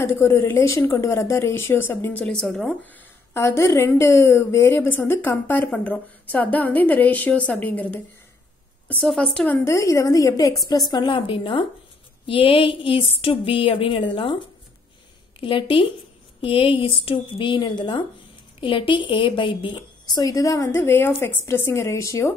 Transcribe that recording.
அதுக்கு ஒரு ரிலேஷன் கொண்டு வரதான் ரேஷியோஸ் அப்படின்னு சொல்லி சொல்கிறோம். அது ரெண்டு வேரியபிள்ஸ் வந்து கம்பேர் பண்ணுறோம். ஸோ அதான் வந்து இந்த ரேஷியோஸ் அப்படிங்கிறது. ஸோ ஃபர்ஸ்ட் வந்து இதை வந்து எப்படி எக்ஸ்பிரஸ் பண்ணலாம் அப்படின்னா, A is to B அப்படின்னு எழுதலாம், இல்லாட்டி ஏ is to பின்னு எழுதலாம், இல்லாட்டி ஏ by B. So இதுதான் வந்து way of expressing ratio.